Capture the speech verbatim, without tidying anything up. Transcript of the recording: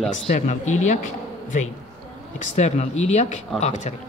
External iliac vein، external iliac artery.